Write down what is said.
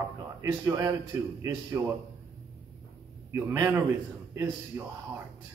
God. It's your attitude. It's your mannerism. It's your heart.